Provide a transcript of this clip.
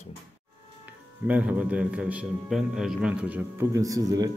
Merhaba değerli kardeşlerim, ben Ercüment Hoca. Bugün sizlere